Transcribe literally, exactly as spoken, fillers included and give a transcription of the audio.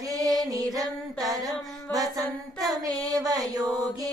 निरन्तरं वसन्तमेव योगि।